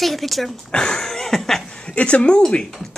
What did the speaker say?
Take a picture. It's a movie.